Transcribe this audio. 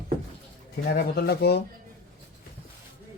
থিনারের বোতলটা কো।